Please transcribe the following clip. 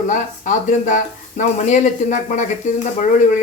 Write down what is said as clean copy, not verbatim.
ಆದ್ದರಿಂದ ನಾವು ಮನೆಯಲ್ಲೇ ತಿನ್ನಕ್ಕೆ ಮಾಡಕತ್ತಿದ್ರಿಂದ ಬೆಳ್ಳುಳ್ಳಿ.